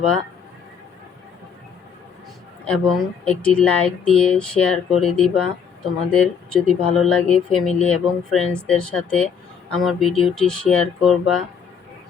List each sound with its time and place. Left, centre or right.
2.6 s speech: centre